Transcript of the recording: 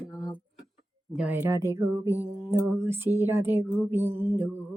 Joy Radhe Govinda, Shri Radhe Govinda.